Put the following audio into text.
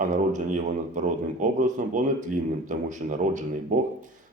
А народження його надприродним образом було нетлінним, тому що народжений Бог.